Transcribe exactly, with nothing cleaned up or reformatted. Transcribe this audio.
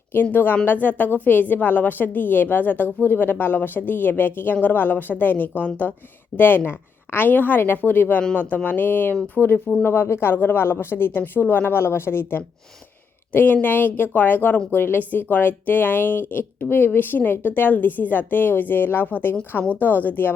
কিন্তু আমরা যেতাকো ফেজে ভালোবাসা দিয়ে বা যেতাকো পরিবারে ভালোবাসা দিয়ে ব্যাকি ক্যাঙ্গর ভালোবাসা দেয়নি কন তো দেয় না। আমিও হারি না পরিবার মতো, মানে পরিপূর্ণভাবে কারো করে ভালোবাসা দিতাম, ষোলো আনা ভালোবাসা দিতাম। তো এখানে আমি কড়াই গরম করে লাইছি, কড়াইতে আমি একটু বেশি না একটু তেল দিছি, যাতে ওই যে লাউ পাতা খামু তো যদি।